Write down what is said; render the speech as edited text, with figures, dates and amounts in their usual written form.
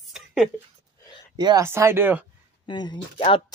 Yes, I do. I'll